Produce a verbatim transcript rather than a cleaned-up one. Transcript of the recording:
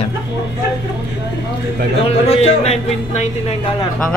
Only nine point nine nine dollars. Ang